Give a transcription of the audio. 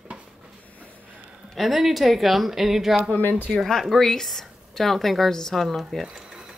And then you take them and you drop them into your hot grease, which I don't think ours is hot enough yet.